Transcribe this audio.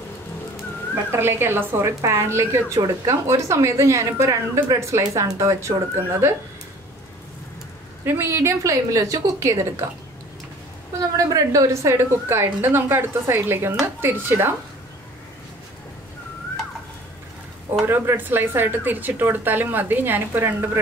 ബട്ടറിലേക്കല്ല, sorry, പാനിലേക്ക് വെച്ച് കൊടുക്കാം. ഒരു സമയത്ത് ഞാനിപ്പോൾ 2 ബ്രെഡ് സ്ലൈസ് ആണ് കേട്ടോ വെച്ച് കൊടുക്കുന്നത്. ഒരു മീഡിയം ഫ്ലെയിമിൽ വെച്ച് കുക്ക് ചെയ്തെടുക്കാം. അപ്പോൾ നമ്മുടെ ബ്രെഡ് ഒരു സൈഡ് കുക്കായിട്ടുണ്ട്. നമുക്ക് അടുത്ത സൈഡിലേക്കൊന്ന് തിരിച്ചിടാം. ഓരോ ബ്രെഡ് സ്ലൈസ് ആയിട്ട് തിരിച്ചിട്ട് കൊടുത്താലും മതി. ഞാനിപ്പോൾ 2 ബ്രെഡ്